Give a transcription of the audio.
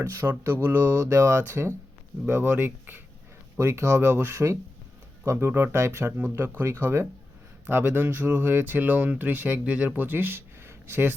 শর্তগুলো দেওয়া আছে। ব্যবহারিক পরীক্ষা হবে অবশ্যই। কম্পিউটার টাইপ 60 মুদ্রাক্ষরিক হবে। আবেদন শুরু হয়েছিল 29/1/2025, শেষ।